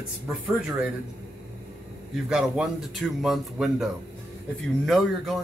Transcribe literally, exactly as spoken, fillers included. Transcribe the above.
It's refrigerated, you've got a one to two month window. If you know you're going